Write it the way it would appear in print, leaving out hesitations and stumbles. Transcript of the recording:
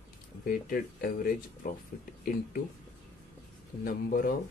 Weighted average profit into number of.